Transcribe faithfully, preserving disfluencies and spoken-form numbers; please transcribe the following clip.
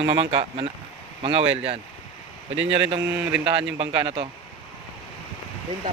Mamangka, man, mga well yan. Pwede nyo rin itong rintahan yung bangka na to. Renta.